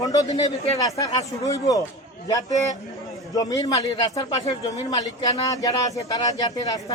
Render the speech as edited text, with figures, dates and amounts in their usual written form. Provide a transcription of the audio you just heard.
15 দিনের ভিতরে রাস্তার কাজ শুরু হইব, যাতে জমির মালিক, রাস্তার পাশের জমির মালিকানা যারা আছে তারা যাতে রাস্তা।